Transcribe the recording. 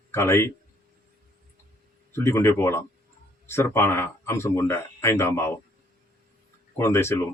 கலை, சொல்லிக்கொண்டே போகலாம். சிறப்பான அம்சம் கொண்ட ஐந்தாம் பாவம். குழந்தை செல்வம்.